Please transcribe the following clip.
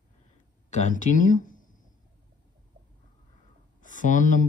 Continue. Phone number.